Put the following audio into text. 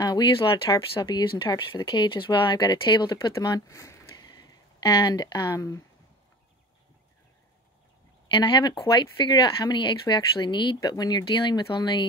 We use a lot of tarps, so I'll be using tarps for the cage as well. I've got a table to put them on. And I haven't quite figured out how many eggs we actually need, but when you're dealing with only